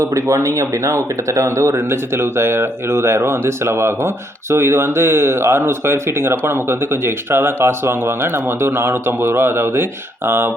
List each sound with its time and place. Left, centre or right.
0.0 s speech: right